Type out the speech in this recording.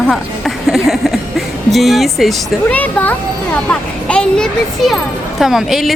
Aha. Geyiği seçti. Buraya bak. Bak ellemesi ya. Tamam, 50.